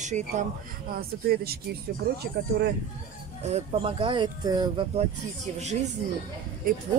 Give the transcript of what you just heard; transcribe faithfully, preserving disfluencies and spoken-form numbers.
Там а, статуэточки и все прочее, которые э, помогают э, воплотить в жизнь эпоху.